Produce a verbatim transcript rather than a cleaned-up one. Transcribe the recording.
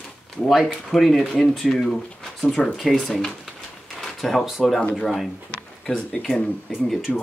Like putting it into some sort of casing to help slow down the drying, 'cause it can, it can get too